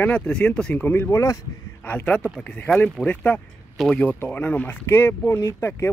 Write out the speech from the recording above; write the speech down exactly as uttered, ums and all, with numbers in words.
Gana trescientos cinco mil bolas al trato para que se jalen por esta Toyotona nomás. Qué bonita, qué